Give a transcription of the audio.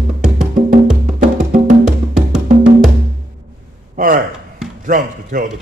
All right, drums to tell the